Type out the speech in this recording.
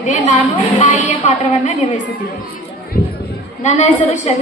ನಾನು ತಾಯಿಯ ಪಾತ್ರವನ್ನ ನಿರ್ವಹಿಸುತ್ತಿದ್ದೆ. ನನ್ನ ಹೆಸರು.